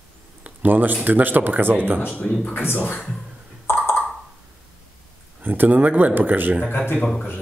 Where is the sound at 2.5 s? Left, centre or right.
Left.